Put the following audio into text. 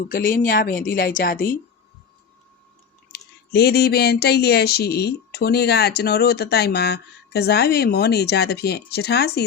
ကလေးများပင်သိလိုက်ကြသည်။လေသည်ပင်တိတ်လျက်ရှိ၏။ထိုနေ့ကကျွန်တော်တို့တသိုက်မှာကစား၍မောနေကြသဖြင့်ရထားဆီ။